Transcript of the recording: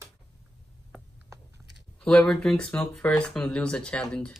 Whoever drinks milk first will lose a challenge.